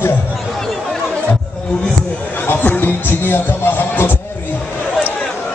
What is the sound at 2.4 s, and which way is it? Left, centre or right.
Music, left.